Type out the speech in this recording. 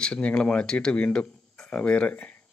ഞങ്ങൾ മാറ്റിയിട്ട് വീണ്ടും വേറെ.